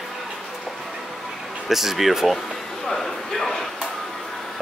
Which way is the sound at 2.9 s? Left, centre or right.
Centre.